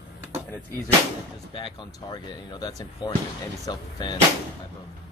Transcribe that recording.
And it's easier to get just back on target. And, you know, that's important in any self-defense type of.